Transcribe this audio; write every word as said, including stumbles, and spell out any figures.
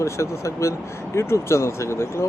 সাথে থাকবেন। YouTube channel থেকে দেখলেও।